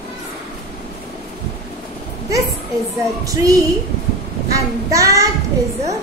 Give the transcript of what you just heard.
This is a tree and that is a